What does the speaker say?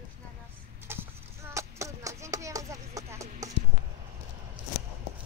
Już na nas. No, trudno. Dziękujemy za wizytę.